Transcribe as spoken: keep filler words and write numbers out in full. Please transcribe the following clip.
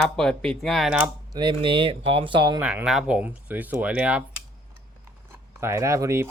ครับเปิดปิดง่ายนะครับ เล่มนี้พร้อมซองหนังนะครับผมสวยๆเลยครับ ใส่ได้พอดี